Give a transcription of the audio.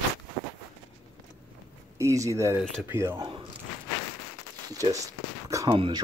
Easy that is to peel. It just comes